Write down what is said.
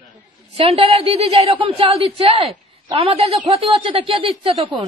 সেন্টারের দিদি যে এরকম চাল দিচ্ছে, তো আমাদের যে ক্ষতি হচ্ছে, তো কে দিচ্ছে তখন?